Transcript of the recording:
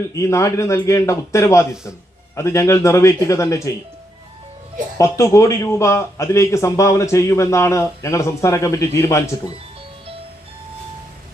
ഈ നാടിന് നൽകേണ്ട ഉത്തരവാദിത്തം അത് ഞങ്ങൾ നിറവേറ്റുക തന്നെ ചെയ്യും. 10 കോടി രൂപ അതിലേക്ക് സംഭാവന ചെയ്യുമെന്നാണ് ഞങ്ങളുടെ സംസ്ഥാന കമ്മിറ്റി തീരുമാനിച്ചിട്ടുള്ളത്.